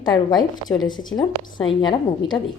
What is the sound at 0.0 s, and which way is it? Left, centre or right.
A woman's voice, centre.